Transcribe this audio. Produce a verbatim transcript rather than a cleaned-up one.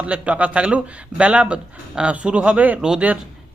একটু আকাশ থাকলেও বেলা শুরু হবে রোদের।